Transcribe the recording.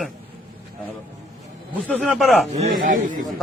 বুঝতেছেন আপনারা?